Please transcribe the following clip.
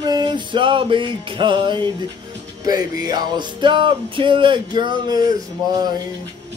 I'll be kind. Baby, I'll stop till that girl is mine.